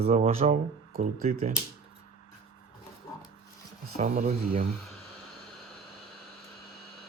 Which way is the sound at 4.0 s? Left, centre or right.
Right.